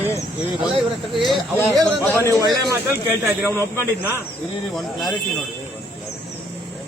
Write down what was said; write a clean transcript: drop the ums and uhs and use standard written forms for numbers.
ಅಲ್ಲ, ಇವ್ರ ತಗೊಳ್ಳಿ, ಅವ್ನು ಹೇಳ್ದಂಗೆ. ಪಾಪ ನೀವು ಒಳ್ಳೆ ಮಾತಲ್ಲಿ ಕೇಳ್ತಾ ಇದ್ದೀರಿ, ಅವ್ನು ಒಪ್ಕೊಂಡಿದ್ನಾ? ಇರಿ, ಒಂದು ಕ್ಲಾರಿಟಿ ನೋಡಿ, ಒಂದು ಕ್ಲಾರಿಟಿ.